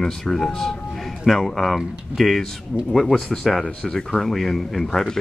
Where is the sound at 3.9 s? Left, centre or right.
Centre.